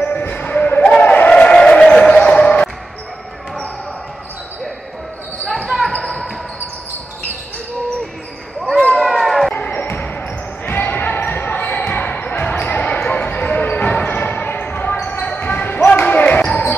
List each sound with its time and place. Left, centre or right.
0.0 s basketball bounce: left
0.8 s a sound: left
5.7 s basketball bounce: centre
8.9 s run: centre
9.5 s basketball bounce: left